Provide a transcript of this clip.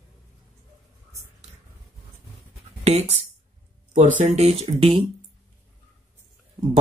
Takes percentage d.